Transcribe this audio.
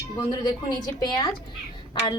বন্ধুরা দেখুন, এই যে পেঁয়াজ আর